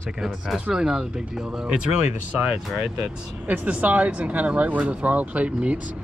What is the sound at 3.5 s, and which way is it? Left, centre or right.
Speech, right.